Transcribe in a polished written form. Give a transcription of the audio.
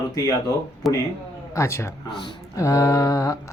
मारुती यादव, पुणे. अच्छा. हां.